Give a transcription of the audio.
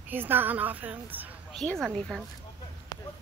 He's not on offense. He is on defense.